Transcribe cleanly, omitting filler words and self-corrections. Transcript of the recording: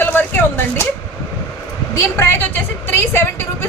వరకే ఉందండి. దీని ప్రైస్ వచ్చేసి 370 రూపీస్.